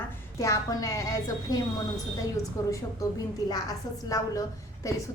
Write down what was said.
ते आपण as a frame म्हणून सुद्धा यूज करू शकतो. भिंतीला असंच लावलं तरी सुद्धा.